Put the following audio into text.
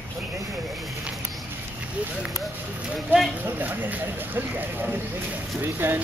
We can.